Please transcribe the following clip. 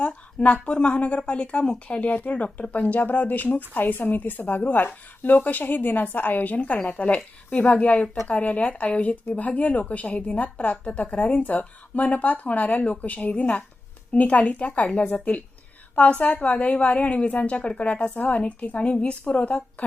नागपूर महानगरपालिका मुख्यालयातील डॉ. पंजाबराव देशमुख स्थायी समिती सभागृहात लोकशाही दिनाचं आयोजन करण्यात आलंय. विभागीय आयुक्त कार्यालयात आयोजित विभागीय लोकशाही दिनात प्राप्त तक्रारींचं मनपात होणाऱ्या लोकशाही दिनात निकाली त्या काढल्या जातील. पावसाळ्यात वादळी वारे आणि विजांच्या कडकडाटासह अनेक ठिकाणी वीज पुरवठा.